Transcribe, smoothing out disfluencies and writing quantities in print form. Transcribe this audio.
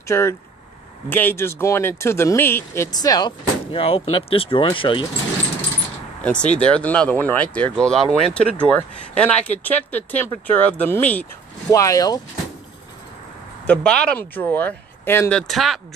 Gauges going into the meat itself. Here, I'll open up this drawer and show you. And see, there's another one right there. Goes all the way into the drawer. And I could check the temperature of the meat while the bottom drawer and the top